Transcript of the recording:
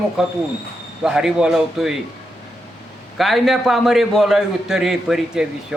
मुखातून तो हरी बोलावतोय. काय म्या पामरे बोलाय उत्तरे परिचय विश्व.